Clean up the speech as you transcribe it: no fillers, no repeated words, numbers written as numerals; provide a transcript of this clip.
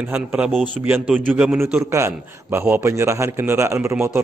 Menhan Prabowo Subianto juga menuturkan bahwa penyerahan kendaraan bermotor